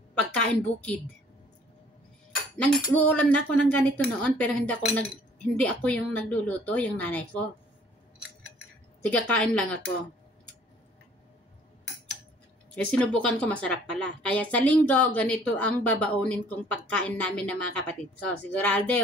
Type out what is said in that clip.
Pagkain bukid. Nag-uulam na ako ng ganito noon, pero hindi ako yung nagluluto, yung nanay ko. Tigakain lang ako. Kaya sinubukan ko, masarap pala. Kaya sa linggo, ganito ang babaunin kong pagkain namin ng mga kapatid ko. Sigurado.